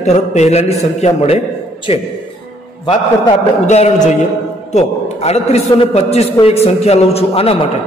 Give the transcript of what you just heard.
તરત પહેલાંની સંખ્યા મળે છે. વાત કરતા આપણે ઉદાહરણ જોઈએ તો 3825 કોઈ એક સંખ્યા લઉં છું આના માટે.